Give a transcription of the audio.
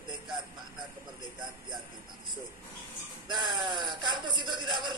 Kemerdekaan, makna kemerdekaan yang dimaksud. Nah, kampus itu tidak merdeka.